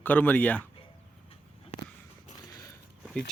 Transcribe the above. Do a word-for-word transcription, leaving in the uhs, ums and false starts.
Karmariya.